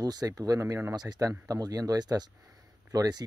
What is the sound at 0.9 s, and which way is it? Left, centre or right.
Speech, right.